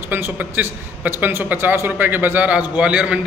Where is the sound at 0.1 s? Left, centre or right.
Right.